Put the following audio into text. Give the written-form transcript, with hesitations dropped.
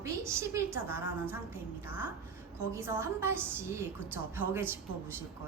11자 나란한 상태입니다. 거기서 한 발씩, 그쵸, 벽에 짚어보실 거예요.